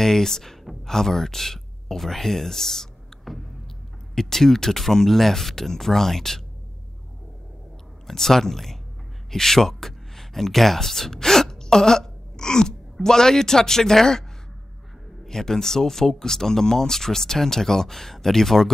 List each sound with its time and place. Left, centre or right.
0.0 s speech: centre
3.3 s a sound: centre
4.1 s speech: centre
8.1 s speech: centre
15.2 s speech: centre